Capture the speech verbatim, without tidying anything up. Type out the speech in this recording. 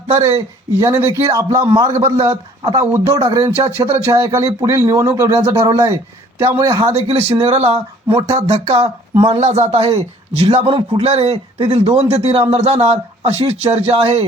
तरे यांनी देखील आपला मार्ग बदलत आता उद्धव ठाकरेंच्या छत्रछायेखाली पुढील निवडणूक लढवण्याचं ठरवलं आहे. त्यामुळे हा देखील शिंदेगटाला मोठा धक्का मानला जात आहे. जिल्हाप्रमुख फुटल्याने तेथील दोन ते तीन आमदार जाणार अशी चर्चा आहे.